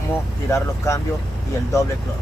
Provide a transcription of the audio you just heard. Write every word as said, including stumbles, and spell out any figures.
Tirar los cambios y el doble clutch.